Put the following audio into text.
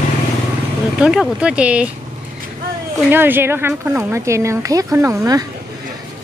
Tuấn cho của tôi chị cô nhớ dê nó hắn con nồng nó chị nương khét con nồng nữa.